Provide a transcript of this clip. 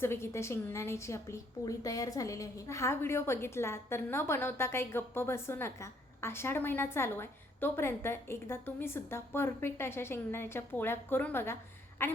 मस्तपैकी त्या शेंगदाण्याची आपली पोळी तयार झालेली आहे. हा व्हिडिओ बघितला तर न बनवता काही गप्प बसू नका. आषाढ महिना चालू आहे तोपर्यंत एकदा तुम्हीसुद्धा परफेक्ट अशा शेंगदाण्याच्या पोळ्या करून बघा. आणि